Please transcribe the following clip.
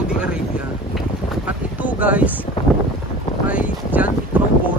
Arabia. At ito guys ay dyan ito ang border.